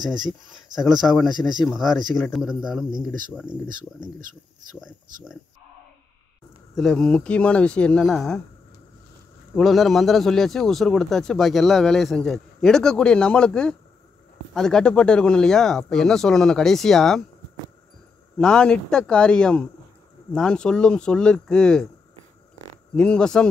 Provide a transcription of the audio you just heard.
நசி சகல சாவ நசி நசி மகா ரிஷிகளிடம் இருந்தாலும் நீங்கிடு சுவா நீங்கிடு சுவா நீங்கிடு சுவா சுவாய் சுவாய். இதில் முக்கியமான விஷயம் என்னென்னா, இவ்வளோ நேரம் மந்திரம் சொல்லியாச்சு, உசுறு கொடுத்தாச்சு, பாக்கி எல்லா வேலையும் செஞ்சாச்சு. எடுக்கக்கூடிய நம்மளுக்கு அது கட்டுப்பட்டு இருக்கணும் இல்லையா? அப்போ என்ன சொல்லணும்னு கடைசியாக, நான் இட்ட காரியம் நான் சொல்லும் சொல்லிற்கு நின்வசம்.